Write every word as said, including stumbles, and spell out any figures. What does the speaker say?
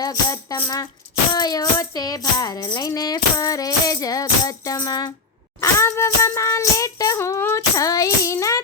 જગતમાં, કયો તે ભાર લઈને ફરે જગતમાં. આવવામાં લેટ હું થઈ.